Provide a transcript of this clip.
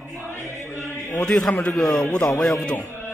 我对他们这个舞蹈我也不懂。